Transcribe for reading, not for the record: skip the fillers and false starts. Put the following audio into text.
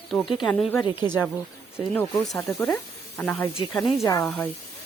তো ওকে কেনই বা রেখে যাব, সেই জন্য ওকেও সাথে করে আনা হয় যেখানেই যাওয়া হয়।